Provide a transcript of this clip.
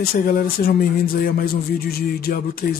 É isso aí, galera, sejam bem-vindos aí a mais um vídeo de Diablo 3.